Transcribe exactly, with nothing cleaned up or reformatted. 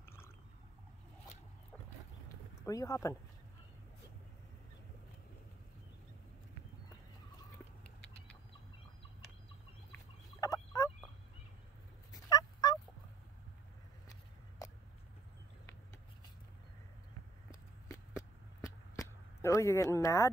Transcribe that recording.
Where are you hopping? Oh, you're getting mad?